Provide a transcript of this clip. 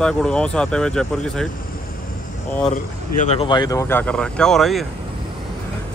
गुड़गांव से आते हुए जयपुर की साइड। और ये देखो भाई, देखो क्या कर रहा है, क्या हो रहा है ये?